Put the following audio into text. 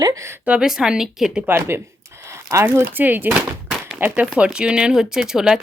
তবে সান্নিক খেতে পারবে। আর হচ্ছে এই যে একটা ফরচুনের হচ্ছে ছোলা।